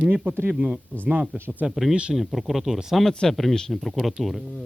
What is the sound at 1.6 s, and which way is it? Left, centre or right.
Speech, right.